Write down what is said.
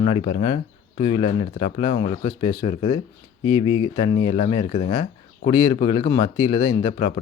முன்னாடி பாருங்கள், two wheeler நிறுத்துறாப்புல உங்களுக்கு ஸ்பேஸும் இருக்குது. ஈபி தண்ணி எல்லாமே இருக்குதுங்க. குடியிருப்புகளுக்கு மத்தியில் தான் இந்த ப்ராப்பர்ட்டி.